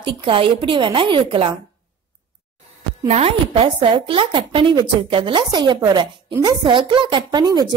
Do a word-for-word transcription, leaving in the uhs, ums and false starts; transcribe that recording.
திக்கா எப்படி வேணா இருக்கலாம். நான் இப்ப சர்க்கிளா கட் பண்ணி வச்சிருக்கிறதுல செய்ய போறேன். இந்த சர்க்கிளா கட் பண்ணி வச்சு.